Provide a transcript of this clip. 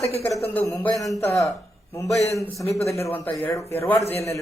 ಕರೆತಂದು ಮುಂಬೈ ಸಮೀಪದಲ್ಲಿರುವಂತಹ ಯರವಾಡ ಜೈಲಿನಲ್ಲಿ.